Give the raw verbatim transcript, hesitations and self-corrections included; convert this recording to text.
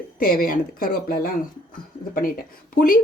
தேவையானது கருவேப்பிலெல்லாம் இது பண்ணிட்டேன். புளி.